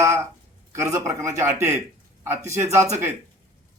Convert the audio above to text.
कर्ज प्रकरणाच्या अटी आहेत, अतिशय जाचक आहेत.